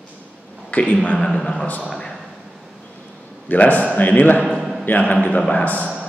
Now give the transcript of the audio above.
Keimanan dan amal saleh. Jelas? Nah, inilah yang akan kita bahas.